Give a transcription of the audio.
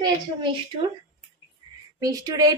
পেয়েছো মিষ্টুর এই।